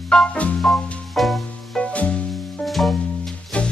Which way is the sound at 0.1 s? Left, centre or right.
Centre.